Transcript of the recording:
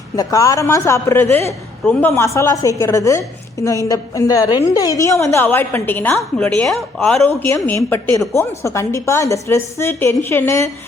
இந்த காரமாக சாப்பிட்றது, ரொம்ப மசாலா சேர்க்கறது, இந்த இந்த இந்த ரெண்டு இதையும் வந்து அவாய்ட் பண்ணிட்டீங்கன்னா உங்களுடைய ஆரோக்கியம் மேம்பட்டு இருக்கும். ஸோ கண்டிப்பாக இந்த ஸ்ட்ரெஸ்ஸு, டென்ஷனு,